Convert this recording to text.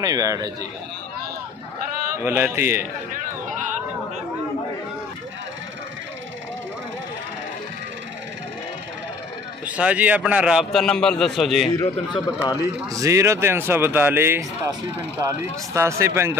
वैड़ है जी, वलैती है। उस्ताद जी, अपना राबता नंबर दसो जी। 0342। 0342। 8745। 87।